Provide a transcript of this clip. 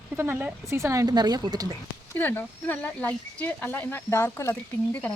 ഇപ്പം നല്ല സീസൺ ആയതുകൊണ്ട് നിറയെ പൂത്തിട്ടുണ്ട്. ഇത് കണ്ടോ, ഇത് നല്ല ലൈറ്റ് അല്ല എന്നാൽ ഡാർക്ക് അല്ലാത്തൊരു പിങ്ക് കളർ.